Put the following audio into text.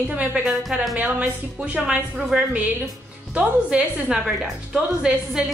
Tem também a pegada caramelo, mas que puxa mais pro vermelho. Todos esses, na verdade, todos esses eles